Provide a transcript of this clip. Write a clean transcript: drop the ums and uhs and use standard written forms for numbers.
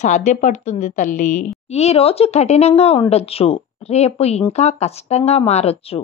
సాధ్యపడుతుంది తల్లి. ఈరోజు కఠినంగా ఉండొచ్చు, రేపు ఇంకా కష్టంగా మారొచ్చు.